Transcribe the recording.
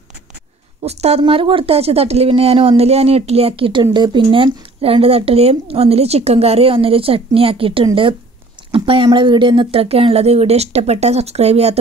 ഉസ്താദ്മാർ കൊടുത്തയച്ച തട്ടിൽ പിന്നെ ഞാൻ ഒന്നിൽ ഞാൻ ഇഡ്ഡലി ആക്കിയിട്ടുണ്ട്. പിന്നെ രണ്ട് തട്ടിൽ ഒന്നിൽ ചിക്കൻ കറി, ഒന്നിൽ ചട്നി ആക്കിയിട്ടുണ്ട്. അപ്പം നമ്മളെ വീഡിയോ ഇന്ന് ഇത്രയൊക്കെയാണുള്ളത്. വീഡിയോ ഇഷ്ടപ്പെട്ടാൽ സബ്സ്ക്രൈബ് ചെയ്യാത്ത.